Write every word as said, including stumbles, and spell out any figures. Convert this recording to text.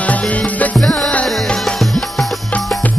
बेचारे।